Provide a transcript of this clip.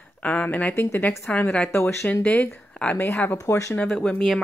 And I think the next time that I throw a shindig, I may have a portion of it where me and